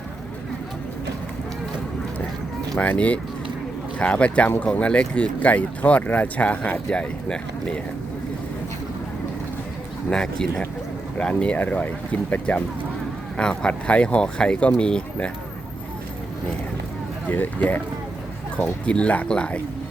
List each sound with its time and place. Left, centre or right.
2.7 s speech: left
10.1 s speech: centre
11.5 s speech: left
17.2 s speech: left
18.5 s speech: left